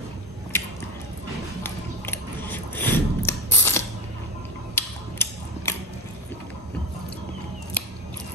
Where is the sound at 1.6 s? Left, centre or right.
Centre.